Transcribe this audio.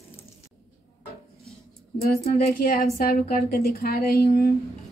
दोस्तों देखिए अब सर्व करके दिखा रही हूँ।